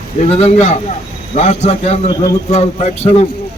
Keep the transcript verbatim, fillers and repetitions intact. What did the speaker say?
ఈ విధంగా రాష్ట్ర కేంద్ర ప్రభుత్వాలు తక్షణం.